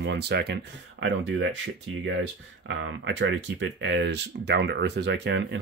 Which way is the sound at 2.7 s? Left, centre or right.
Right.